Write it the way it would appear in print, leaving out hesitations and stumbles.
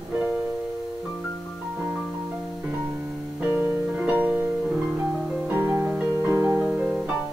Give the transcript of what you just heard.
(no speech)